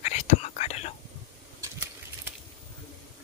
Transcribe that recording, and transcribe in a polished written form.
Dito mga kadol.